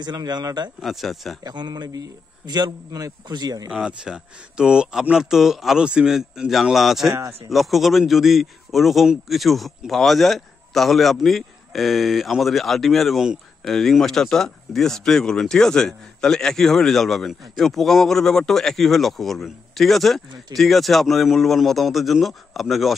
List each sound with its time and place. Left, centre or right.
0.0 s a man's voice: right
0.8 s speech: centre
1.4 s a man's voice: right
3.7 s speech: centre